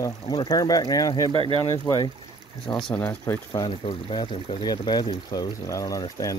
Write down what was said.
I'm going to turn back now, head back down this way. It's also a nice place to find to go to the bathroom because they got the bathroom closed, and I don't understand.